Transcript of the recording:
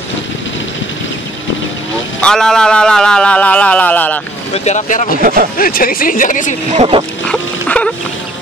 Alah, alah, alah. Tiarap, tiarap. Jangan sini, jangan sini.